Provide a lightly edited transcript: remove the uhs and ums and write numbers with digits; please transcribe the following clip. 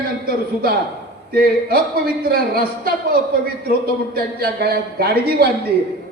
नंतर सुद्धा ते अपवित्र रस्ता अपवित्र होतो म्हणून त्यांच्या गळ्यात गाडगी बांधली.